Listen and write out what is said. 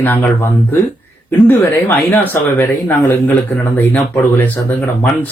நாங்கள் வந்து இன்று வரையும் ஐநா சபை வரையும் நாங்கள் எங்களுக்கு நடந்த இனப்படுகொலை சார்ந்த எங்களோட மண்.